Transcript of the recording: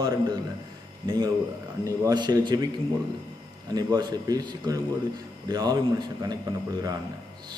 என்றதில் நீங்கள் அந்நிய பாஷையில் ஜெபிக்கும் பொழுது, அந்நிய பாஷையை பேசிக்கொள்ளும் பொழுது உடைய ஆவி மனுஷன் கனெக்ட் பண்ணப்படுகிறான்.